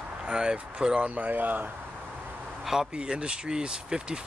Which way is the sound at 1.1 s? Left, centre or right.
Right.